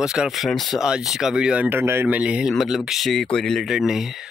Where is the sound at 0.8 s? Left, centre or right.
Centre.